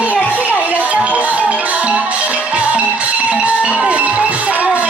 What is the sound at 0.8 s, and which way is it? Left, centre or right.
Music, right.